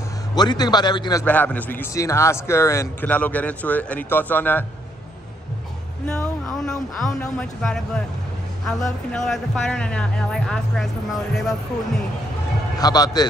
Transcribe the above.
What do you think about everything that's been happening this week? You seen Oscar and Canelo get into it. Any thoughts on that? No, I don't know much about it, but I love Canelo as a fighter, and I like Oscar as a promoter. They both cool with me. How about this?